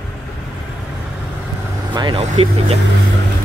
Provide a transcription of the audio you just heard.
Máy nổ khiếp thiệt chứ.